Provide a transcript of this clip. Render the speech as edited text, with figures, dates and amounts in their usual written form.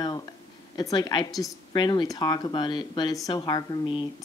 It's like I just randomly talk about it, but it's so hard for me.